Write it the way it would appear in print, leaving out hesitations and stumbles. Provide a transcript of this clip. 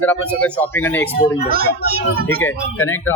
तर आपण सगळं शॉपिंग आणि एक्सप्लोरिंग करतो. ठीक आहे, कनेक्ट.